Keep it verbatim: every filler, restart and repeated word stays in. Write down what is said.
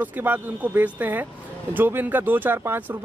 उसके बाद उनको बेचते हैं। जो भी इनका दो चार पाँच रुपये।